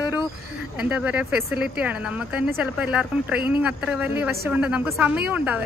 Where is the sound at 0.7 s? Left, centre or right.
Centre.